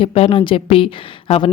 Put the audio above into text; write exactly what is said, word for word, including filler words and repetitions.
చెప్పాను అని చెప్పి అవని.